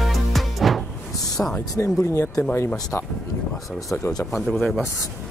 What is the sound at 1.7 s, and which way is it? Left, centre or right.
Speech, left.